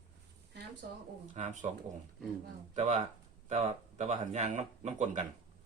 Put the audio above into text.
หามสององค์ หามสององค์ เว้า แต่ว่าหันย่างน้ำกลนกัน